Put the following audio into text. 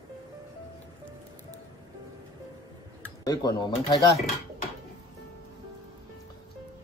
水滚，我们开盖。